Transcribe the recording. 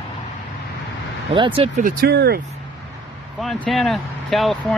Well, that's it for the tour of Fontana, California.